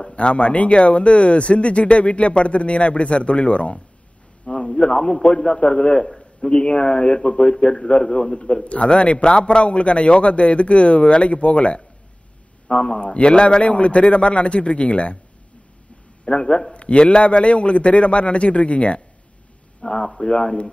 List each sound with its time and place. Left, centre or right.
0.1 s speech: left
16.3 s speech: left